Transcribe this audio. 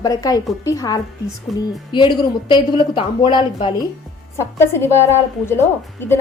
కొబ్బరికాయ కొట్టి హారతి తీసుకుని 7 ముత్తైదువులకు తాంబూలాలు ఇవ్వాలి. సప్త శనివారాల పూజలో ఇది.